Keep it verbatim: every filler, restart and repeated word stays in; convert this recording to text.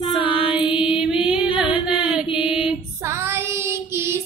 साईं मिलन की। साईं की।